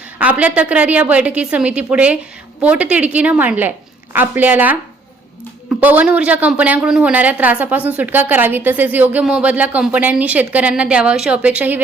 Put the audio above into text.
आपल्या तक्रारी या बैठकीत समितीपुढे पोटतिडकीनं मांडलाय. आपल्याला पवन ऊर्जा कंपन्यांकडून होणाऱ्या त्रासापासून सुटका करावी, तसेच योग्य मोबदला कंपन्यांनी शेतकऱ्यांना द्यावा अशी अपेक्षाही.